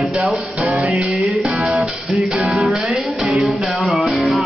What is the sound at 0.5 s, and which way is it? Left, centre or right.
Music, right.